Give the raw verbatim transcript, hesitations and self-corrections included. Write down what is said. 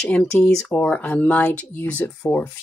Empties, or I might use it for